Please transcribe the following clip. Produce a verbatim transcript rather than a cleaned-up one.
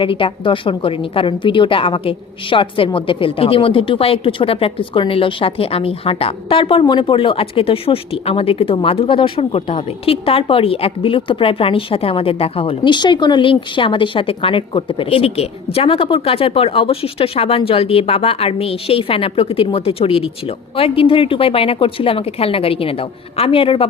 গ্যালারিটা দর্শন করিনি, কারণ ভিডিওটা আমাকে শর্টস এর মধ্যে ফেলতে হবে। ইতিমধ্যে টুপাই একটু ছোটা প্র্যাকটিস করে নিল, সাথে আমি হাঁটা। তারপর মনে পড়লো আজকে তো ষষ্ঠী, আমাদেরকে তো মা দুর্গা দর্শন করতে হবে। ঠিক তারপরই এক বিলুপ্ত প্রায় প্রাণীর সাথে আমাদের দেখা হলো। নিশ্চয়ই কোনো লিঙ্ক সে আমাদের সাথে কানেক্ট করতে পেরেছে। এদিকে জামা কাপড় কাচার পর অবশিষ্ট সাবান জল দিয়ে বাবা আর মেয়ে সেই ফেনা প্রকৃতির মধ্যে ছড়িয়ে দিচ্ছিল। কয়েকদিন ধরে টুপাই বায়না করছিল আমাকে খেলনা গাড়ি কিনে দাও। আমি আর ওর বাবা।